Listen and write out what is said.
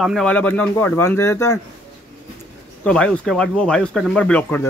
सामने वाला बंदा उनको एडवांस दे देता है, तो भाई उसके बाद वो भाई उसका नंबर ब्लॉक कर देता।